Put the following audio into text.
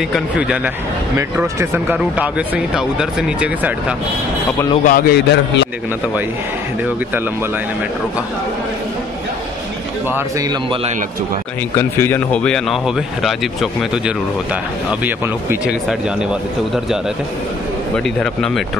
Confusion है, metro station का root आगे से ही था, उधर से नीचे के साइड था, अपन लोग आगे इधर देखना था भाई। देखो कितना लंबा लाइन है मेट्रो का, बाहर से ही लंबा लाइन लग चुका है। कहीं कंफ्यूजन होवे या ना होवे, राजीव चौक में तो जरूर होता है। अभी अपन लोग पीछे के साइड जाने वाले थे, उधर जा रहे थे, बट इधर अपना मेट्रो।